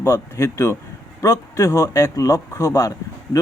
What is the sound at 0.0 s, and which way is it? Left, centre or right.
A man's voice, left.